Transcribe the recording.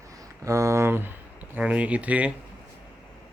आणि इथे.